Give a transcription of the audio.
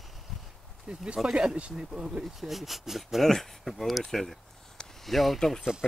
То есть беспорядочные половые связи. Беспорядочные половые связи. Дело в том, что